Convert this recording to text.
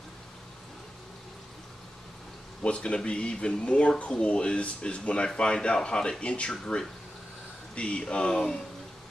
What's going to be even more cool is when I find out how to integrate the